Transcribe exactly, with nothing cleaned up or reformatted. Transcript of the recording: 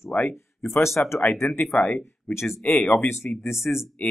to I. You first have to identify which is A. Obviously, this is A.